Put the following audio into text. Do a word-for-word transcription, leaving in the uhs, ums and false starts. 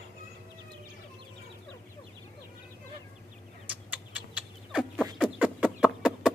(no speech)